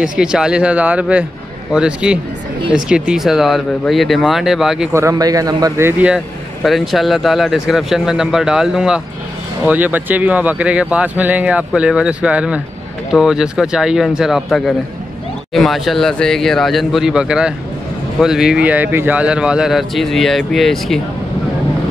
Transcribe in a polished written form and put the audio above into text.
इसकी 40,000 रुपये और इसकी 30,000 रुपये। भाई ये डिमांड है। बाकी खुर्रम भाई का नंबर दे दिया है, पर इंशाअल्लाह ताला डिस्क्रिप्शन में नंबर डाल दूँगा। और ये बच्चे भी वहाँ बकरे के पास मिलेंगे आपको लेबर स्क्वायर में, तो जिसको चाहिए इनसे राब्ता करें। माशाल्लाह से एक ये राजनपुरी बकरा है, फुल VVIP, झालर वालर हर चीज़ VIP है इसकी।